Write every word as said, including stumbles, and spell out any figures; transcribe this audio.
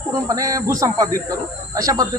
पूर्णपणे भूसंपादित करू अशा पद्धती.